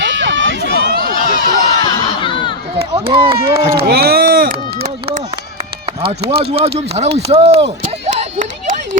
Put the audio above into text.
좋아, 좋아. 좋아, 좋아. 아, 좋아, 좋아. 좀 잘하고 있어. 분위기.